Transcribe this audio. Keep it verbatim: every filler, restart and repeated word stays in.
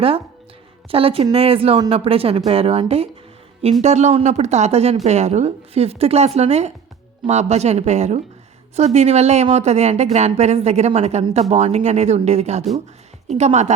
చాలా చిన్న ఏజ్లో ఉన్నప్పుడే చనిపోయారు. అంటే ఇంటర్లో ఉన్నప్పుడు తాత చనిపోయారు, ఫిఫ్త్ క్లాస్లోనే మా అబ్బా చనిపోయారు. సో దీనివల్ల ఏమవుతుంది అంటే గ్రాండ్ పేరెంట్స్ దగ్గర మనకు అంత బాండింగ్ అనేది ఉండేది కాదు. ఇంకా మా.